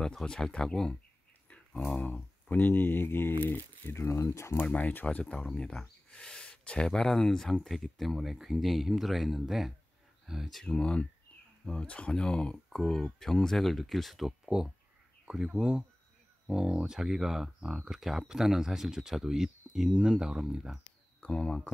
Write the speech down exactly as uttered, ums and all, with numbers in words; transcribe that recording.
더 잘 타고 어, 본인이 얘기로는 정말 많이 좋아졌다고 합니다. 재발하는 상태이기 때문에 굉장히 힘들어 했는데 어, 지금은 어, 전혀 그 병색을 느낄 수도 없고, 그리고 어, 자기가 아, 그렇게 아프다는 사실조차도 잊, 잊는다 그럽니다. 그만큼.